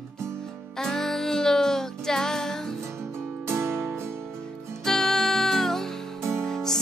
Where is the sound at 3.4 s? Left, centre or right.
Right.